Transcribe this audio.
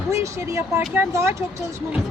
Bu işleri yaparken daha çok çalışmamız